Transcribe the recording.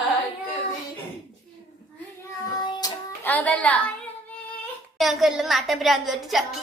അതല്ല. ഞങ്ങൾക്കെല്ലാം നാട്ടഭ്രാന്ത് ചക്കി.